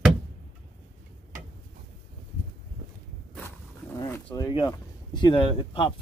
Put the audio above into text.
Alright, so there you go. You see that it pops.